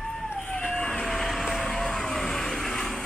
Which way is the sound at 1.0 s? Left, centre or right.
Centre.